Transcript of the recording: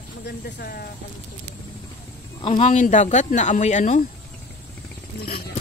Maganda sa kalusugan. Ang hangin dagat na amoy ano?